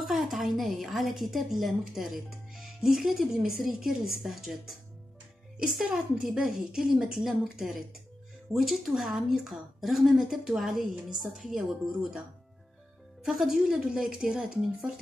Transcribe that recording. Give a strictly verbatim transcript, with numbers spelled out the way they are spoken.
وقعت عيناي على كتاب اللامكترث للكاتب المصري كيرلس بهجت. استرعت انتباهي كلمة اللامكترث، وجدتها عميقة رغم ما تبدو عليه من سطحية وبرودة. فقد يولد اللا اكتراث من فرط.